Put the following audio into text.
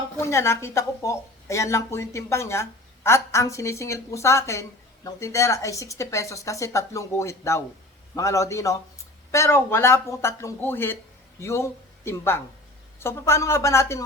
Po niya, nakita ko po, ayan lang po yung timbang niya. At ang sinisingil po sa akin ng tindera ay 60 pesos kasi tatlong guhit daw, mga lodi, no? Pero wala pong tatlong guhit yung timbang. So, paano nga ba natin